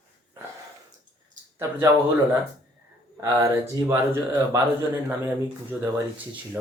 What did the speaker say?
তারপর যাওয়া হলো না। আর যে 12 জনের নামে আমি পুজো দেওয়ার ইচ্ছে ছিল।